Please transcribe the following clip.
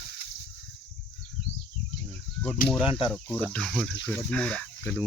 గొడ్డుమూర అంటారు కూర. గొడ్డుమూర.